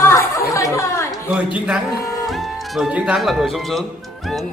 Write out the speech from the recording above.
Người chiến thắng là người sung sướng. Muốn.